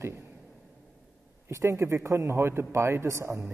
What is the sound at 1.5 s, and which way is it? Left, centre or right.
A man's voice, right.